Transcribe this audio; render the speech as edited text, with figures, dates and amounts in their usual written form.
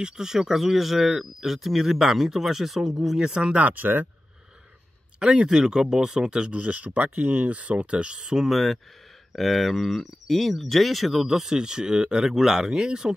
I to się okazuje, że tymi rybami to właśnie są głównie sandacze, ale nie tylko, bo są też duże szczupaki, są też sumy. I dzieje się to dosyć regularnie i są